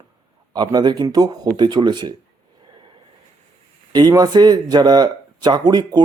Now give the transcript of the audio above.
আপনাদের কিন্তু হতে চলেছে। এই মাসে যারা চাকুরি।